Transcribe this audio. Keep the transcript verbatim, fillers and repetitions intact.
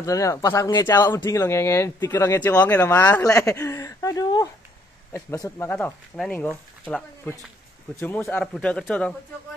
Pas aku ngece awakmu ding lho, ngene dikira ngece wonge to, Mas. Lek. Aduh. Wis besut maka to. Seneni nggo. Celak boj bojomu arep budal kerja to.